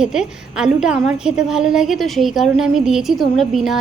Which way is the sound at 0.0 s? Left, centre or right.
Centre.